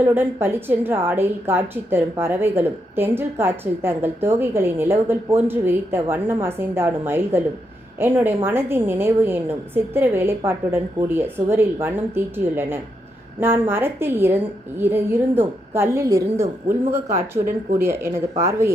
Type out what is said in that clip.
பளிச்சென்ற ஆடையில் காட்சி தரும் பறவைகளும், தென்றல் காற்றில் தங்கள் தோகைகளை நிலவுகள் போன்று விரித்த வண்ணம் அசைந்தாடும் மயில்களும் என்னுடைய மனதின் நினைவு என்னும் சித்திர வேலைப்பாட்டுடன் கூடிய சுவரில் வண்ணம் தீட்டியுள்ளன. நான் மரத்தில் இருந்தும் கல்லில் இருந்தும் உள்முக காட்சியுடன் கூடிய எனது பார்வையை.